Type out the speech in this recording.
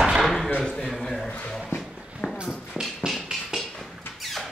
You gotta stand there, so. I know.